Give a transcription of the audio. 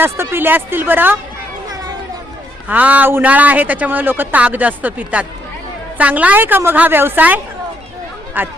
जास्त पिले असतील बरं? हा, उन्हाळा आहे त्याच्यामुळे लोक ताक जास्त पितात. चांगला आहे का मग हा व्यवसाय?